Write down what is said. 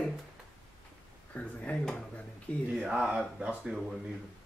Curtis ain't hanging around no goddamn kids. Yeah, I still wouldn't either.